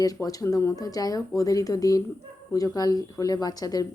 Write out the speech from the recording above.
পছন্দ মতো। যাই হোক, ওদেরই তো দিন, পুজোকাল হলে বাচ্চাদের।